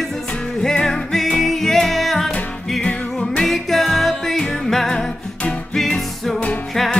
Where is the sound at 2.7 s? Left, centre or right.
Left.